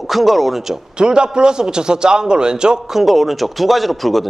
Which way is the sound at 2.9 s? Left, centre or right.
Centre.